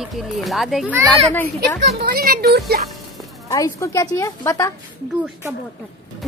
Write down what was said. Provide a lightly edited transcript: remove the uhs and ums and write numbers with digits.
के लिए ला देगी, ला देना अंकिता। इसको बोलना दूध ला। इसको क्या चाहिए बता? जूस का बोतल।